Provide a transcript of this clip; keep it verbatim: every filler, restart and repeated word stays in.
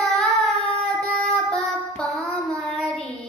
The ప ప మ రి.